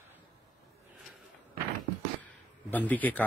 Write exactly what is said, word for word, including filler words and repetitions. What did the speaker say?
बंदी के कारण।